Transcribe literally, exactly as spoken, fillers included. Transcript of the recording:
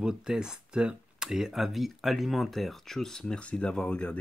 Tests et avis alimentaires. Tchuss, merci d'avoir regardé.